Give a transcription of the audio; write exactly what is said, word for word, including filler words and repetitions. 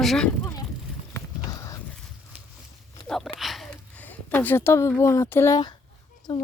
Dobra. Także to by było na tyle.